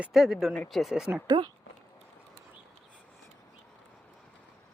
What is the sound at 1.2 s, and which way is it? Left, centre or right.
Speech, right.